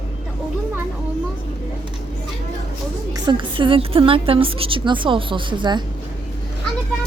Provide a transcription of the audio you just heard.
Olur mu anne? Olmaz gibi. Olur mu? Kızım, sizin tırnaklarınız küçük, nasıl olsun size? Anne ben